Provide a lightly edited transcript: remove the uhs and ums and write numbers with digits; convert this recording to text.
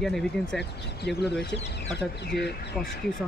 Indian evidence act যেগুলো রয়েছে, অর্থাৎ যে কনস্টিটিউশন।